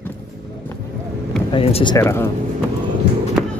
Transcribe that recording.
Ayan si Sir.